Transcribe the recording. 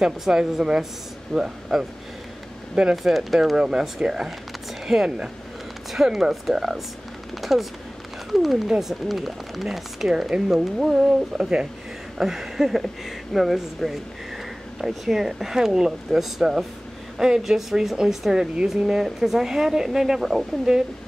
Sample sizes of Benefit They're Real Mascara. 10 mascaras. Because who doesn't need all the mascara in the world? Okay. No, this is great. I love this stuff. I had just recently started using it because I had it and I never opened it.